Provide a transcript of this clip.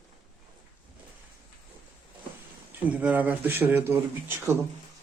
Şimdi beraber dışarıya doğru bir çıkalım.